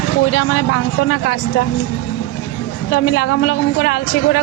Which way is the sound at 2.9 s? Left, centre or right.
Left.